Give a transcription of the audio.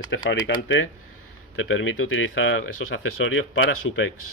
Este fabricante te permite utilizar esos accesorios para Supex.